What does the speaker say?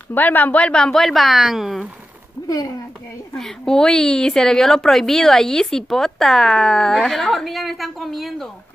Vuelvan, vuelvan, vuelvan. Uy, se le vio lo prohibido allí, cipota. Es que las hormigas me están comiendo.